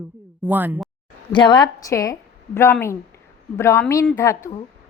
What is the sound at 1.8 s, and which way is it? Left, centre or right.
Speech, left.